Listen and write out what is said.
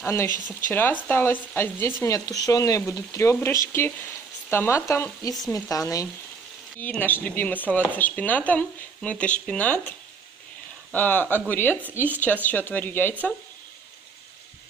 Оно еще со вчера осталось. А здесь у меня тушеные будут ребрышки с томатом и сметаной. И наш любимый салат со шпинатом. Мытый шпинат, огурец. И сейчас еще отварю яйца.